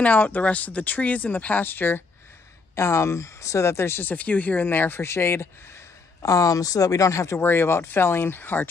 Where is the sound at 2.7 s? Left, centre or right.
Left.